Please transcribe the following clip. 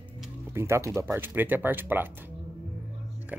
Vou pintar tudo, a parte preta e a parte prata.